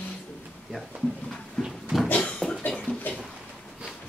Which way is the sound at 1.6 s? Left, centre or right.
Centre.